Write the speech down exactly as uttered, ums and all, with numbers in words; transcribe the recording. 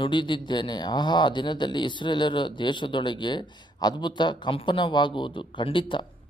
ನುಡಿದಿದ್ದೇನೆ. ಆಹಾ, ಆ ದಿನದಲ್ಲಿ ಇಸ್ರಾಯೇಲ್ಯರ ದೇಶದೊಳಗೆ ಅದ್ಭುತ ಕಂಪನವಾಗುವುದು ಖಂಡಿತ.